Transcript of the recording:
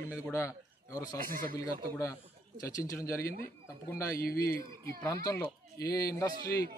మీద కూడా ఎవరు శాసనసభ్యుల గారితో కూడా చర్చించడం జరిగింది. తప్పకుండా ఈ ప్రాంతంలో ఏ ఇండస్ట్రీ